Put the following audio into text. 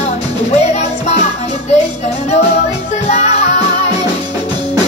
You wear that smile on your face, but I know it's a lie.